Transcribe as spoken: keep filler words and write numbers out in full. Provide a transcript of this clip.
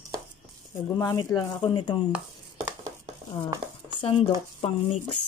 So, gumamit lang ako nitong uh, sandok pang mix.